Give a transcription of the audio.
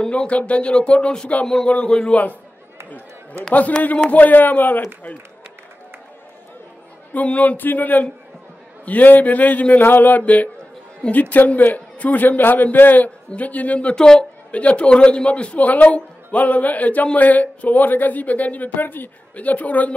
On ndonkat dañde ɗo koɗɗon, sukaaɓe mon ngonata koye luwaas. Par ce que leydi mum fof yeeyaama haa laaɓi. Ɗum noon, tiinnoɗen yeeyɓe leydi men haa laaɓi ɓe, ngitten ɓe, cuuten ɓe haa ɓe mbeeya, njoƴƴinen ɓe to, ɓe ƴetta otooji maɓɓe subaka law, walla e jamma he, so woote gasii, ɓe nganndi ɓe perti, ɓe ƴetta otooji.